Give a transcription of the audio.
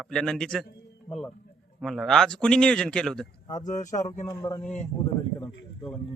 आपल्या नंदीचं? मल्हार. म्हणलं आज कुणी नियोजन केलं होतं? आज शाहरुख इनामदार आणि उदयराज कदम दोघांनी.